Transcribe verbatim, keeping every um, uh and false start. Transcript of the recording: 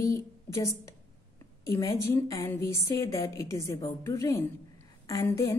We just imagine and we say that it is about to rain, and then.